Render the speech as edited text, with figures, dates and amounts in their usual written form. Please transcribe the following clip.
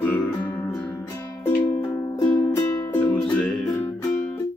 That was there.